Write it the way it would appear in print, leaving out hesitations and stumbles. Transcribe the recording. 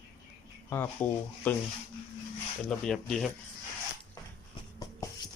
ผ้าปูตึง เป็นระเบียบดีครับ